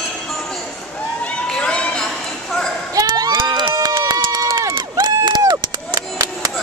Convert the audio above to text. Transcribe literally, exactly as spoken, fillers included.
Moments. Aaron Matthew Park. Yeah! Morgan Hoover.